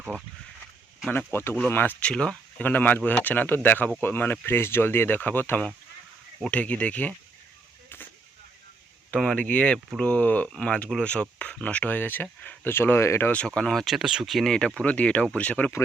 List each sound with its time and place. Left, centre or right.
1.3 s speech: left
2.0 s speech: centre
2.6 s speech: left
9.3 s speech: left
13.3 s speech: centre
14.4 s speech: centre